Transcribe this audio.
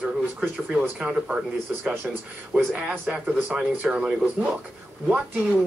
Who is Chrystia Freeland's counterpart in these discussions, was asked after the signing ceremony, goes, look, what do you